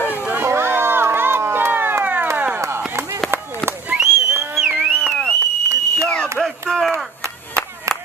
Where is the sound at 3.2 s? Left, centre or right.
Right.